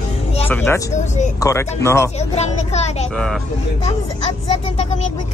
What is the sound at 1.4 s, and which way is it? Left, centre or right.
Speech, centre.